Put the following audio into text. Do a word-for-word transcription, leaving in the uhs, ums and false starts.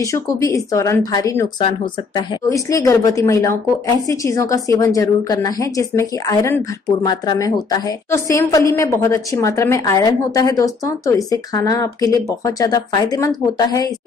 शिशु को भी इस दौरान भारी नुकसान हो सकता है। तो इसलिए गर्भवती महिलाओं को ऐसी चीजों का सेवन जरूर करना है जिसमें कि आयरन भरपूर मात्रा में होता है। तो सेम फली में बहुत अच्छी मात्रा में आयरन होता है दोस्तों, तो इसे खाना आपके लिए बहुत ज्यादा फायदेमंद होता है।